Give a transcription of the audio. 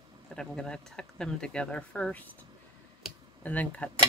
But I'm going to tuck them together first and then cut them.